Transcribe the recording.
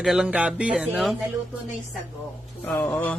Tagal ang gabi, ano? Kasi naluto na yung sago. Oo.